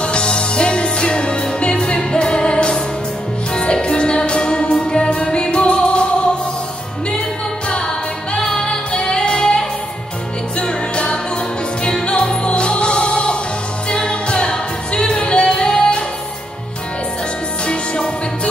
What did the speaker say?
Mes blessures, mes faiblesses, celles que je n'avoue qu'à demi-mot, mes faux pas, mes maladresses, et de l'amour plus qu'il n'en faut. J'ai tellement peur que tu me laisses, et sache que si j'en fais tout.